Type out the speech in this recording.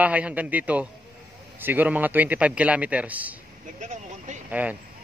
Bahay hanggang dito, siguro mga 25 kilometers. Dagdagan mo konti. Ayan.